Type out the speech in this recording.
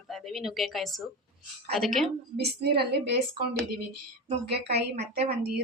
ಮಾಡ್ತಾ ಇದ್ದೀವಿ ನುಗ್ಗೆಕಾಯಿ ಸೂಪ್. ಅದಕ್ಕೆ ಬಿಸಿನೀರಲ್ಲಿ ಬೇಯಿಸ್ಕೊಂಡಿದ್ದೀವಿ ನುಗ್ಗೆಕಾಯಿ ಮತ್ತು ಒಂದು.